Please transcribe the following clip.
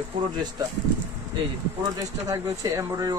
পুরো ড্রেসটা, এই যে পুরো ড্রেসটা থাকবে হচ্ছে এমব্রয়ডারি।